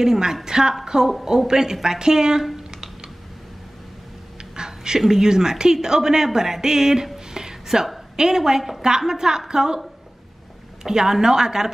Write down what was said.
Getting my top coat open if I can. Shouldn't be using my teeth to open that, but I did. So anyway, got my top coat. Y'all know I gotta